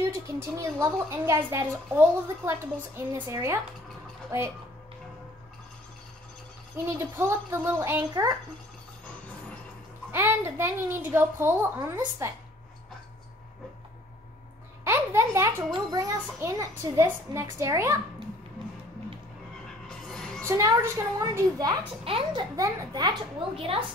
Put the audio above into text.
To continue the level, and guys, that is all of the collectibles in this area. Wait. You need to pull up the little anchor, and then you need to go pull on this thing. And then that will bring us into this next area. So now we're just going to want to do that, and then that will get us